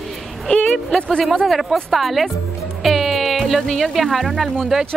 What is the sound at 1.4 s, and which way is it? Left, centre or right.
Speech, centre.